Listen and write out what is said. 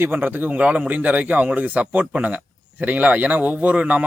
பண்ணுறதுக்கு உங்களால் முடிந்த வரைக்கும் அவங்களுக்கு சப்போர்ட் பண்ணுங்கள், சரிங்களா? ஏன்னா ஒவ்வொரு நாம